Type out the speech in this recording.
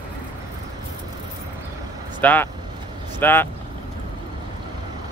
Stop. Stop.